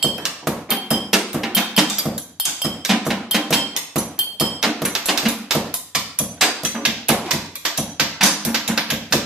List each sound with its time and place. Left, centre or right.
0.0 s music: centre
6.7 s music: right
7.2 s music: centre